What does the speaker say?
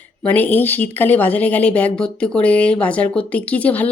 মানে এই শীতকালে বাজারে গেলে ব্যাগ ভর্তি করে বাজার করতে কী যে ভালো।